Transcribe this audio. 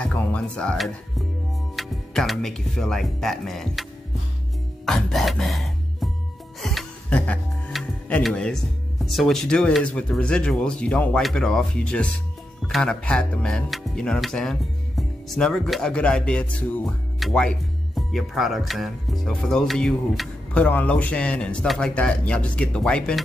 On one side, kind of make you feel like Batman. I'm Batman. Anyways, so what you do is with the residuals, you don't wipe it off, you just kind of pat them in, you know what I'm saying? It's never a good idea to wipe your products in. So for those of you who put on lotion and stuff like that and y'all just get the wiping,